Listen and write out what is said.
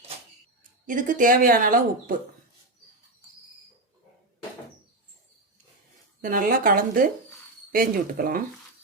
இதுக்கு தேவையான அளவு உப்பு. இது நல்லா கலந்து பேஞ்சு விட்டுக்கலாம்.